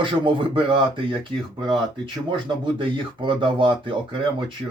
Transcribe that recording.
Можемо вибирати, яких брати, чи можна буде їх продавати окремо чи.